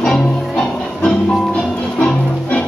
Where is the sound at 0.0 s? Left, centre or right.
Centre.